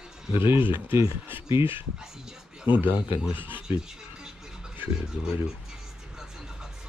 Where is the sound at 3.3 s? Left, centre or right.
Right.